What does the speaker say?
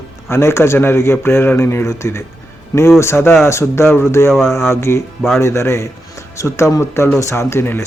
ಅನೇಕ ಜನರಿಗೆ ಪ್ರೇರಣೆ ನೀಡುತ್ತಿದೆ. ನೀವು ಸದಾ ಶುದ್ಧ ಹೃದಯವಾಗಿ ಬಾಳಿದರೆ ಸುತ್ತಮುತ್ತಲೂ ಶಾಂತಿ ನೆಲೆಸುತ್ತದೆ.